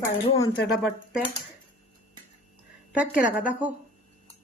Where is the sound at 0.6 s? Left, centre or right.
Left.